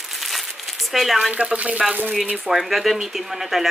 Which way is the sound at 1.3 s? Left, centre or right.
Right.